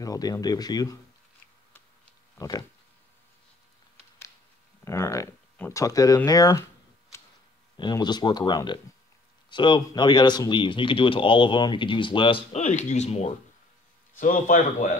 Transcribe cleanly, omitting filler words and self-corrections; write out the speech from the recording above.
Get all damn David for you. Okay. All right. We'll tuck that in there, and we'll just work around it. So now we got us some leaves. And you could do it to all of them. You could use less. Oh, you could use more. So fiberglass.